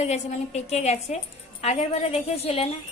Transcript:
গেছে, মানে পেকে গেছে। আগের বারে দেখেছিলেন।